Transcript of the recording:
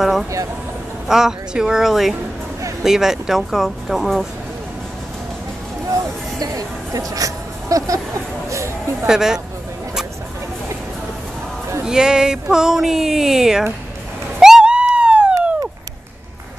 Little. Yep. Oh, too early. Leave it. Don't go. Don't move. No, stay. Good job. Pivot. Yay, pony! Woo!